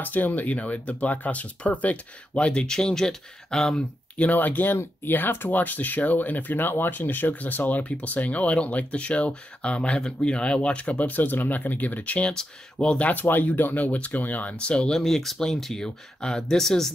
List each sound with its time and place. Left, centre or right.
0.0 s speech: left; by 3.8 s centre
4.3 s speech: left
13.1 s speech: left
15.0 s speech: centre